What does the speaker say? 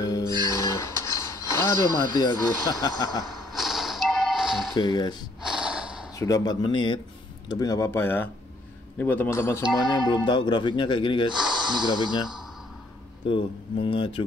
Aduh, mati aku. Oke guys, sudah 4 menit, tapi nggak apa-apa ya. Ini buat teman-teman semuanya yang belum tahu grafiknya kayak gini guys. Ini grafiknya tuh mengajukan.